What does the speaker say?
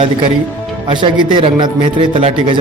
अधिकारी आशा गीते, रंगनाथ मेहत्रे, तलाठी.